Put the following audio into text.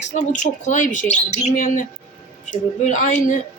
Aslında bu çok kolay bir şey yani. Bilmeyenler şey böyle aynı.